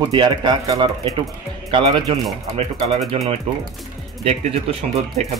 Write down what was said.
দিয়ে আরেকটা কালার, একটু কালারের জন্য আমরা একটু কালারের জন্য একটু দেখতে যেহেতু সুন্দর দেখা।